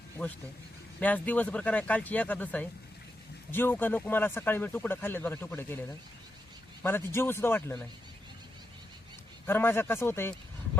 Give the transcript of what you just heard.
गोष्ट. मी आज दिवसभर का नाही, कालची एकादस आहे, जेवू का नको? मला सकाळी मी तुकडं खाल्ले बघा, तुकडं केलेलं, मला ते जेवू सुद्धा वाटलं नाही. कारण माझ्या कसं होतंय.